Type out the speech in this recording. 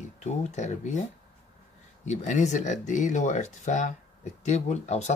2 تربيع. يبقى نزل قد إيه؟ اللي هو ارتفاع ال table أو سطح.